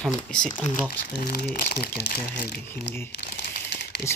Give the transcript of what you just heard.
हम इसे अनबॉक्स करेंगे, इसमें क्या क्या है देखेंगे। इस।